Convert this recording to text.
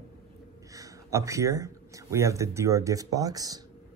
Up here, we have the Dior gift box.